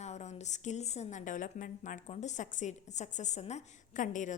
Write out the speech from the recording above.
ಅವರ ಒಂದು ಸ್ಕಿಲ್ಸನ್ನು ಡೆವಲಪ್ಮೆಂಟ್ ಮಾಡಿಕೊಂಡು ಸಕ್ಸಸ್ಸನ್ನು ಕಂಡಿರೋದು.